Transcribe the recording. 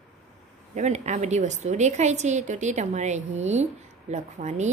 બરાબર ને? આ બધી વસ્તુઓ દેખાય છે, તો તે તમારે અહીં લખવાની.